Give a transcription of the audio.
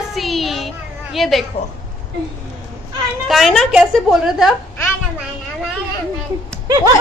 सी, ये देखो कायना कैसे बोल रहे थे आप?